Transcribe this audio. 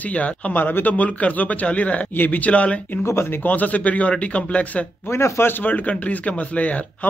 यार, हमारा भी तो मुल्क कर्जों पे चल ही रहा है, ये भी चला लें। इनको पता नहीं कौन सा सुपीरियॉरिटी कॉम्प्लेक्स है। वही ना first world countries के मसले यार। हम।